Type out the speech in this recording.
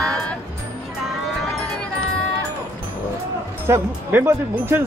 자, 멤버들 뭉쳐.